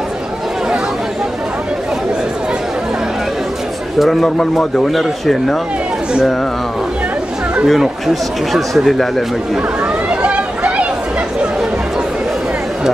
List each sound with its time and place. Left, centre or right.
4.0 s a man's voice: centre
7.6 s a man's voice: centre
10.0 s chatter: right